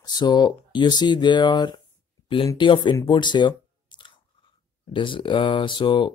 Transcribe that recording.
So you see there are plenty of inputs here. So.